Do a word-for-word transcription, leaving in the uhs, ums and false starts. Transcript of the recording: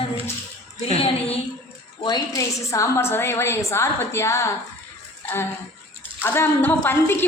Biryani, white rice, sambar சாதம். எவ்வளோ எங்கள் சார் பற்றியா? அதான் நம்ம பந்திக்கு.